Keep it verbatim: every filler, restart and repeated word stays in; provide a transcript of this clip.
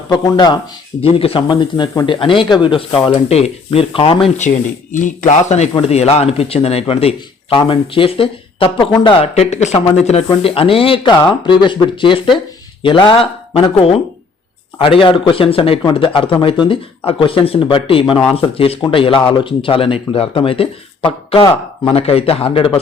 తప్పకుండా దీనికి సంబంధించినటువంటి అనేక వీడియోస్ కావాలంటే మీరు కామెంట్ చేయండి. ఈ క్లాస్ అనేటువంటిది ఎలా అనిపించింది అనేటువంటిది కామెంట్ చేస్తే తప్పకుండా టెట్కి సంబంధించినటువంటి అనేక ప్రీవియస్ బిట్ చేస్తే ఎలా మనకు అడిగాడు క్వశ్చన్స్ అనేటువంటిది అర్థమవుతుంది. ఆ క్వశ్చన్స్ని బట్టి మనం ఆన్సర్ చేసుకుంటే ఎలా ఆలోచించాలి అనేటువంటిది అర్థమైతే పక్కా మనకైతే హండ్రెడ్.